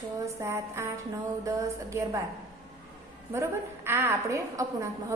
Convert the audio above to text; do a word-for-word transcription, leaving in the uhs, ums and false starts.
છ, સાત, આઠ, નવ, દસ, અગિયાર, બાર, બરોબર? આ આપણે અપૂર્ણાંકમાં.